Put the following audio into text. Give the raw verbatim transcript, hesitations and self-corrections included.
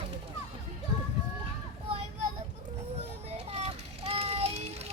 Ой, мене.